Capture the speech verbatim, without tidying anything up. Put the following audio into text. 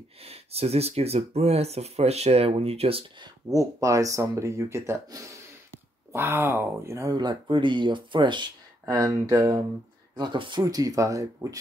So this gives a breath of fresh air when you just walk by somebody, you get that wow, you know, like really a fresh and um, like a fruity vibe, which